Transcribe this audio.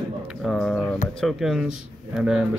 My tokens, and then the